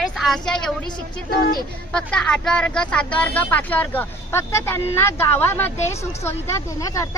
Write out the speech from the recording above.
आशा एवढी शिक्षित नव्हती, फक्त आठवा वर्ग, सातवा वर्ग, पाचवा वर्ग. फक्त त्यांना गावामध्ये सुखसुविधा देण्याकरता.